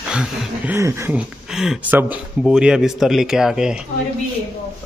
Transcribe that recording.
सब बोरिया बिस्तर लेके आ गए. और भी है.